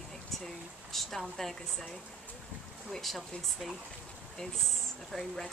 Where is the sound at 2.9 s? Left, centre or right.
Centre.